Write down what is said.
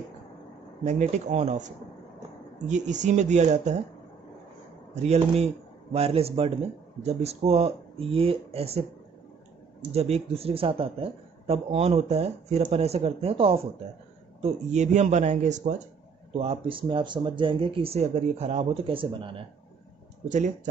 Magnetic on off, ये इसी में दिया जाता है Realme wireless बड में। जब इसको ये ऐसे जब एक दूसरे के साथ आता है तब ऑन होता है, फिर अपन ऐसे करते हैं तो ऑफ होता है। तो ये भी हम बनाएंगे इसको आज, तो आप इसमें आप समझ जाएंगे कि इसे अगर ये ख़राब हो तो कैसे बनाना है। तो चलिए।